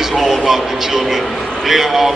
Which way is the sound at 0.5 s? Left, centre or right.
Centre.